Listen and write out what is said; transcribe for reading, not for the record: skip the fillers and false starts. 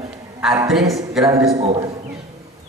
a tres grandes obras.